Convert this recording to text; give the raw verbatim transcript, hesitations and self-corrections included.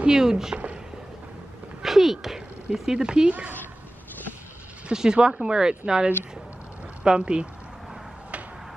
Huge peak. You see the peaks? So she's walking where it's not as bumpy.